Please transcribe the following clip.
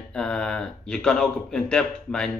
Je kan ook op Untappd mijn